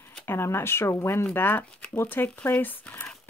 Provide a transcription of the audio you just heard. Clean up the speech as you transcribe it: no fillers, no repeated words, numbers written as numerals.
And I'm not sure when that will take place.